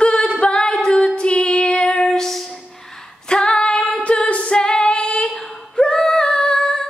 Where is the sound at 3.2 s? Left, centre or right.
Left.